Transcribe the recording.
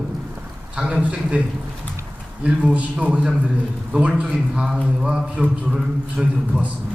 작년 투쟁 때 일부 시도 회장들의 노골적인 방해와 비협조를 저희들은 보았습니다.